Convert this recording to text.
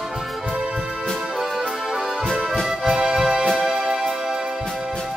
(no speech)